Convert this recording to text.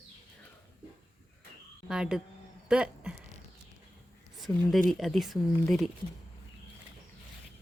അടുത്ത സുന്ദരി, അതിസുന്ദരി.